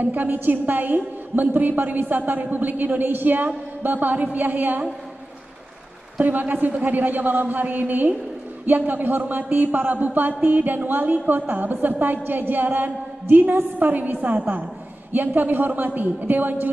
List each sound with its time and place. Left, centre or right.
0.0 s speech: right
6.1 s speech: right